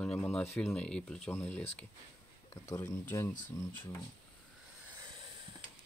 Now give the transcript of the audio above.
Монофильной и плетеной лески, который не тянется, ничего.